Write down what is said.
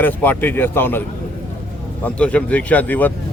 Party చేస్తూ ఉన్నది. సంతోషం. దీక్షా దివస్.